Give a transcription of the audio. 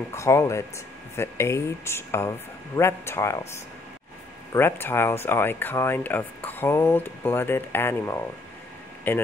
Call it the Age of Reptiles. Reptiles are a kind of cold-blooded animal. In a